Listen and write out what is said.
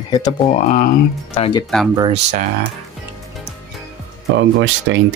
Ito po ang target number sa August 20.